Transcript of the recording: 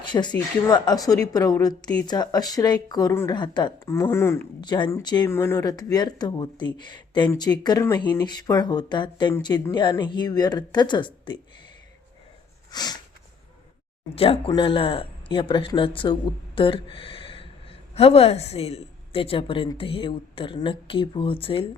राक्षसी किंवा आसुरी प्रवृत्तीचा आश्रय करून राहतात. म्हणून ज्यांचे मनोरथ व्यर्थ होते, त्यांचे कर्मही निष्फळ होतात, त्यांचे ज्ञानही व्यर्थच असते. ज्या कुणाला या प्रश्नाचं उत्तर हवं असेल, त्याच्यापर्यंत हे उत्तर नक्की पोहोचेल.